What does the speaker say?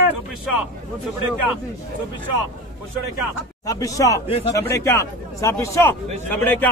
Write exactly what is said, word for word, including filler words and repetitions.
চব্বিশশো চব্বিশ টাকা, চব্বিশশো পঁচিশশো টাকা, ছাব্বিশশো ছাব্বিশ টাকা, ছাব্বিশশো ছাব্বিশ টাকা।